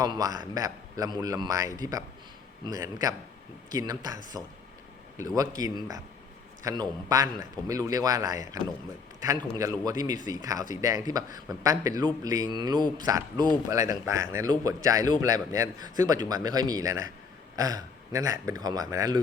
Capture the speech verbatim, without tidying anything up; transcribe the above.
ความหวานแบบละมุนละไมที่แบบเหมือนกับกินน้ำตาลสด หรือว่ากินแบบ ขนมปั้นอ่ะผมไม่รู้เรียกว่าอะไรอ่ะขนมท่านคงจะรู้ว่าที่มีสีขาวสีแดงที่แบบเหมือนปั้นเป็นรูปลิง รูปสัตว์ รูปอะไรต่างๆเนี่ยรูปหัวใจรูปอะไรแบบเนี้ยซึ่งปัจจุบันไม่ค่อยมีแล้วนะเออนั่นแหละเป็นความหวานมานะ